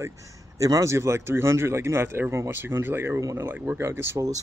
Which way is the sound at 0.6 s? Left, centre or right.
Right.